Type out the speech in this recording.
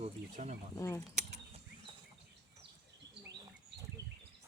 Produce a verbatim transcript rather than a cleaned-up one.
Обійця нема. М.